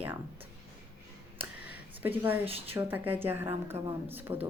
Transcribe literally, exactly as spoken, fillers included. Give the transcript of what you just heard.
Сподіваюсь, що така діаграмка вам сподобається.